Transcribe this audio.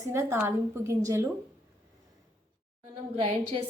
తాలింపు గింజలు, మనం గ్రైండ్ చేసి.